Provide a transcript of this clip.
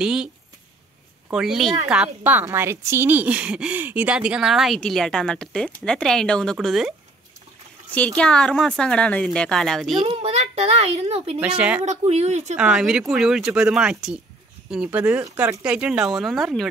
കൊള്ളി, കപ്പ, മരച്ചീനി. ഇത് അധികം നാളായിട്ടില്ല കേട്ടാ നട്ടിട്ട്. ഇത് എത്രയായിണ്ടാവും നോക്കണത്? ശരിക്കും 6 മാസം അങ്ങടാണ് ഇതിന്റെ കാലാവധി. പക്ഷെ ഇവര് കുഴി കുഴിച്ചപ്പോ ഇത് മാറ്റി. ഇനിയിപ്പോ ഇത് കറക്റ്റ് ആയിട്ട് ഉണ്ടാവുമെന്നൊന്നും അറിഞ്ഞൂടാ.